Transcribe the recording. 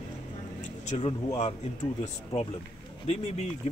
Children who are into this problem, they may be given.